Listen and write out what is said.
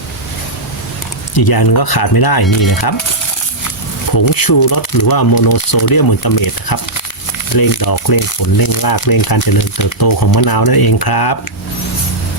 อีกอย่างหนึ่งก็ขาดไม่ได้นี่นะครับ ผงชูรสหรือว่าโมโนโซเดียมกลูตาเมตนะครับ เร่งดอกเร่งผลเร่งรากเร่งการเจริญเติบโตของมะนาวนั่นเองครับ